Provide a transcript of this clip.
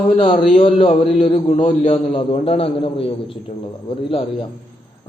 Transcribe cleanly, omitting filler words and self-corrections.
അറിയുമല്ലോ അവരിലൊരു ഗുണമില്ല എന്നുള്ളത്, അതുകൊണ്ടാണ് അങ്ങനെ പ്രയോഗിച്ചിട്ടുള്ളത്. അവരിൽ അറിയാം.